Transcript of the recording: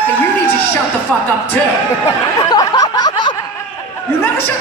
You need to shut the fuck up too. You never shut.